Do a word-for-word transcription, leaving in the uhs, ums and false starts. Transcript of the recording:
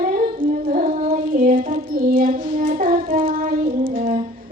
นึกเงยตะเกียกตะกาย